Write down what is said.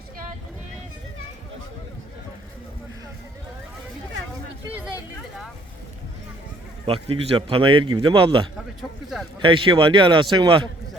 250 lira. Bak ne güzel panayır gibi değil mi abla? Tabii çok güzel. Her şey var, ne ararsan var. Çok güzel.